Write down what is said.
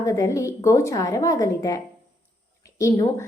ಭಾಗದಲ್ಲಿ ಗೋಚಾರವಾಗಲಿದೆ. ಇನ್ನು.